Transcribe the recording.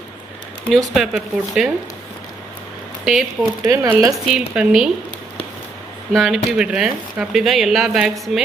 News paper போட்டு tape போட்டு நல்லா சீல் பண்ணி நான் அனுப்பி விடுறேன். அப்படி தான் எல்லா பேக்ஸுமே.